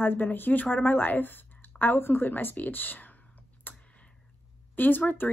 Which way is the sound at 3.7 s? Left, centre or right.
Left.